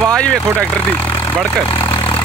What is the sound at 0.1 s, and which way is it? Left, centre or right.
Vehicle, centre.